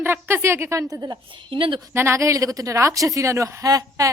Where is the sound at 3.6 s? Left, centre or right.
Right.